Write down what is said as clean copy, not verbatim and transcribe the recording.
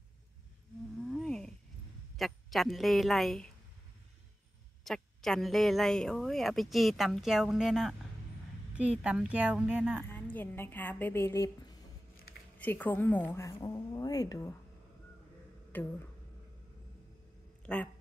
โอ้ย จักจั่นเลไล จักจั่นเลไล โอ้ย เอาไปจี่ตำแจ่วเบิ่งเด้เนาะ จี่ตำแจ่วเบิ่งเด้เนาะ อาหารเย็นนะคะ เบบี้ริบ ซี่โครงหมูค่ะ โอ้ย ดู ดู ลาบ